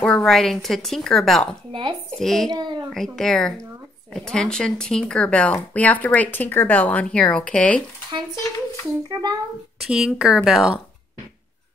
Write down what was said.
We're writing to Tinkerbell. See? Right there. Attention, Tinkerbell. We have to write Tinkerbell on here, okay? Attention, Tinkerbell? Tinkerbell.